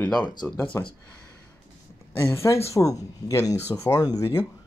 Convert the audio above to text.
Love it, so that's nice. And thanks for getting so far in the video.